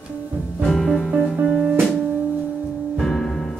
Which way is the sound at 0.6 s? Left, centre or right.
Centre.